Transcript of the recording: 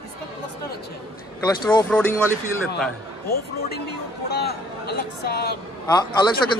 इसका क्लस्टर अच्छा है, cluster off roading वाली फील देता है। ऑफ रोडिंग भी थोड़ा अलग सा, हाँ अलग सा।